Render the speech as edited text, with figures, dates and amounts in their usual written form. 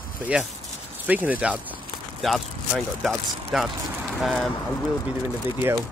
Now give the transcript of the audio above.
But yeah, speaking of dad, I ain't got dads, dad. I will be doing a video.